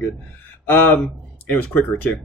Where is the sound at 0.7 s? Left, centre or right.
Left.